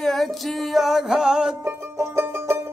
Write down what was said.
দিয়েছি আঘাত।